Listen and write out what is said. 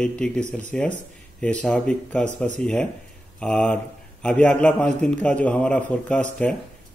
Degree Celsius, ये स्वाभाविक का आसपास ही है। और अभी अगला 5 दिन का जो हमारा फोरकास्ट है।